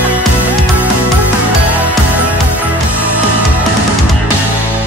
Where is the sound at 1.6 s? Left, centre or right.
Right.